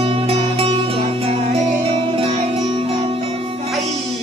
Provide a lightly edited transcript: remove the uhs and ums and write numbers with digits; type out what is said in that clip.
はい。